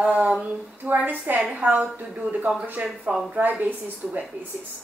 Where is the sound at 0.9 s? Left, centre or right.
Right.